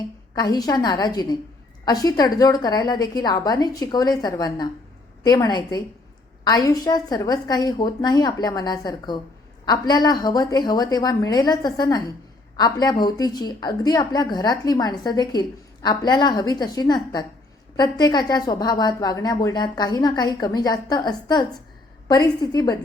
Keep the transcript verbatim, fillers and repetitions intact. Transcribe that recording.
काहीशा नाराजीने. अशी तडजोड करायला देखील आबानेच शिकवले सर्वांना. ते म्हणायचे, आयुष्यात सर्वच काही होत नाही आपल्या मनासारखं. आपल्याला हवं ते हवं तेव्हा मिळेलच असं नाही. आपल्या भोवतीची, अगदी आपल्या घरातली माणसं देखील आपल्याला हवी तशी नसतात. प्रत्येकाच्या स्वभावात, वागण्या बोलण्यात काही ना काही कमी जास्त असतंच. परिस्थिती बदल.